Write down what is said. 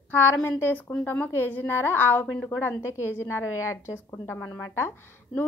కారం ఎంత వేసుకుంటామో కేజీన్నర, ఆవపిండి కూడా అంతే కేజీన్నర యాడ్ చేసుకుంటాం అనమాట.